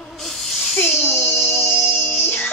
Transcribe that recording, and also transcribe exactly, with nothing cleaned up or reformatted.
C.